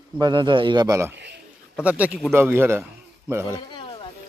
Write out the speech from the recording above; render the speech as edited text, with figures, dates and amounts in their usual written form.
ဘၣ်တၢ်အံၤဂၤဘၣ်လီၤ, ပတၢ်တဲခံကူဒီးဂ့ၤဟဲဒီး, မ့ၢ်လီၤ.